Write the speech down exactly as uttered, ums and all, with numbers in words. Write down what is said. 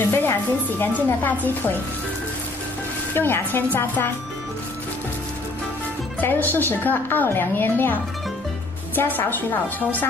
准备两斤洗干净的大鸡腿，用牙签扎扎，加入四十克奥尔良腌料，加少许老抽上。